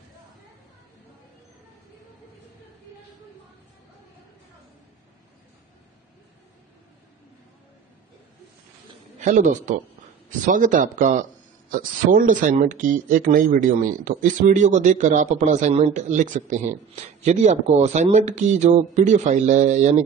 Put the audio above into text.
Hello दोस्तों, स्वागत है आपका सोल्ड असाइनमेंट की एक नई वीडियो में। तो इस वीडियो को देखकर आप अपना असाइनमेंट लिख सकते हैं। यदि आपको असाइनमेंट की जो पीडीएफ फाइल है यानी